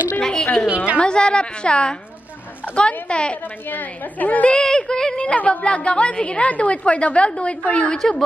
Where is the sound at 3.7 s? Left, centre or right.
Left.